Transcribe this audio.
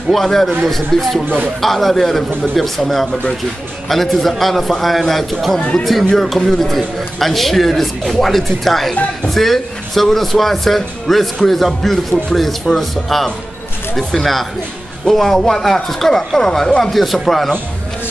One of them knows a big stone love. All of them from the depths of my heart, my brethren. And it is an honor for I and I to come within your community and share this quality time. See? So we just want to say Red Square is a beautiful place for us to have the finale. We want one artist. Come on, come on, man. We want to hear soprano.